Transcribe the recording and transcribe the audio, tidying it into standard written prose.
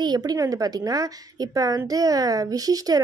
எப்படின்னு வந்து பார்த்திங்கன்னா, இப்போ வந்து வசிஷ்டர்.